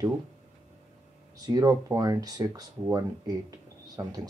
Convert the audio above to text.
To 0.618 something.